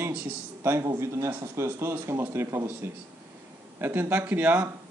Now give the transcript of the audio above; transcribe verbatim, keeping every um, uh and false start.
Está envolvido nessas coisas todas que eu mostrei para vocês? É tentar criar.